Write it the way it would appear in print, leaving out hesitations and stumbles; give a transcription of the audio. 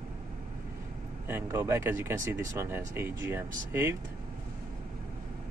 And go back. As you can see, this one has AGM saved.